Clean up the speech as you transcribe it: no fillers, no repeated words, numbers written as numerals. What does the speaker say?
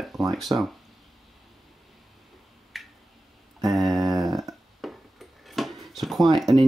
Like so. So quite an